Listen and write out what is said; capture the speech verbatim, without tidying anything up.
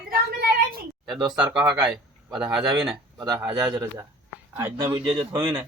તે દોસ્તાર કહા કાય બધા હાજાવી ને બધા હાજા જ રજા. આજનો વિડીયો જો થયું ને.